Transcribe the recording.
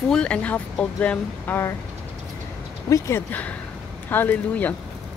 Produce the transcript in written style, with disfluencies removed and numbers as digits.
Full and half of them are wicked. Hallelujah.